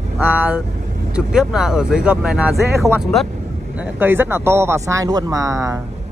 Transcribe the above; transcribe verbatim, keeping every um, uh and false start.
À, trực tiếp là ở dưới gầm này là dễ không ăn xuống đất. Đấy, cây rất là to và sai luôn mà.